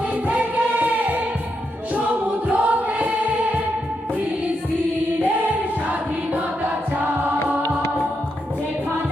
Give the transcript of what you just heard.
থেকে সমুদ্রতে ফিলিস্তিনের স্বাধীনতা চাই। যেখানে।